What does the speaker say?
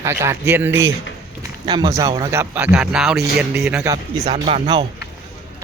อากาศเย็นดี ยามมื้อเช้านะครับ อากาศหนาวดีเย็นดีนะครับ อีสานบ้านเฮา